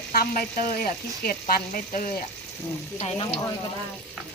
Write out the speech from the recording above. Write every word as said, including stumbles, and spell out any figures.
ตำใบเตยอ่ะขี้เกียจปั่นใบเตยอ่ะ ใส่น้ำอ้อยก็ได้